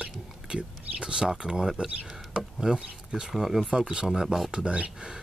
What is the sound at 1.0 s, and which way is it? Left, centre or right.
Speech, right.